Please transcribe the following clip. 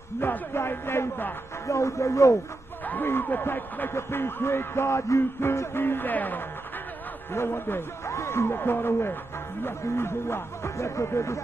Love thy neighbor, know the rule. Read the text, make a peace with God, you could be there. Well, one day, you look all away. That's the reason why. That's what the